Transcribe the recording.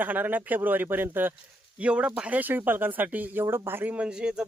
राहणार नाही फेब्रुवारीपर्यंत. एवढं भारी शेळी पालकांसाठी, एवढं भारी म्हणजे.